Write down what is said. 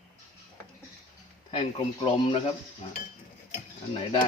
แท่งกลมๆนะครับ อันไหนได้